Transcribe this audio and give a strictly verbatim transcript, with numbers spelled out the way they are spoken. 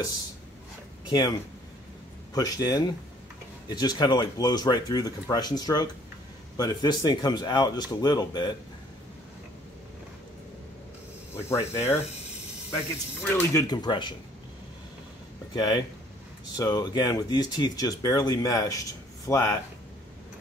This cam pushed in, it just kind of like blows right through the compression stroke. But if this thing comes out just a little bit, like right there, that gets really good compression. Okay, so again, with these teeth just barely meshed flat,